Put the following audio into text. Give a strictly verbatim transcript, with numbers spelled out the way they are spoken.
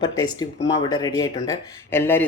Super tasty ഉപ്പുമാവ് ഇവിടെ ready ആയിട്ടുണ്ട്. എല്ലാവരും.